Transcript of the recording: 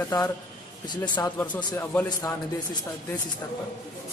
लगातार पिछले 7 वर्षों से अव्वल स्थान है देश स्तर पर।